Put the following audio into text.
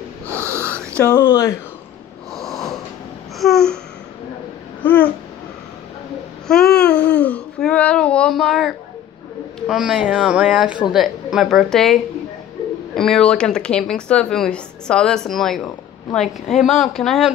Totally. We were at a Walmart on my actual day, my birthday, and we were looking at the camping stuff, and we saw this, and I'm like, hey Mom, can I have